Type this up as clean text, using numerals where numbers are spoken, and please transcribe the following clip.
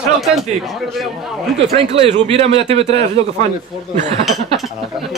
Serà autèntic. Tu que Franklin, ho enviarem allà a TV3, allò que fan.